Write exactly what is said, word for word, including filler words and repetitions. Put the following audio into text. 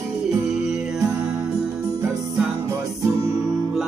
ย ก็สร้างบ่สุง